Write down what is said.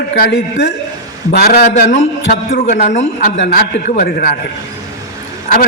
கழித்து பரதனும் சத்ருகனனும் அந்த நாட்டுக்கு வருகிறார்கள். அவர்.